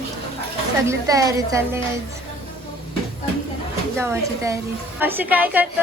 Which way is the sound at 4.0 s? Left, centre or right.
Centre.